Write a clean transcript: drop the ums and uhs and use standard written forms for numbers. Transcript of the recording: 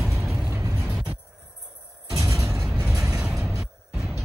(no speech)